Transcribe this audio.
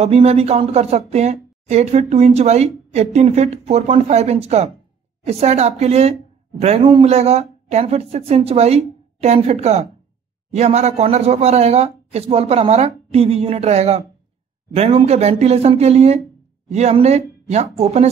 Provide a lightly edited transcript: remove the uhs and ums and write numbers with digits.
Lobby में भी count कर सकते हैं 8 feet 2 inch by 18 feet 4.5 inch का। इस साइड आपके लिए ड्राइंग रूम मिलेगा 10 feet 6 inch by 10 feet का। ये हमारा कॉर्नर सोफा रहेगा, इस वॉल पर हमारा टीवी यूनिट रहेगा। ड्राइंग रूम के वेंटिलेशन के लिए ये हमने यहाँ ओपन।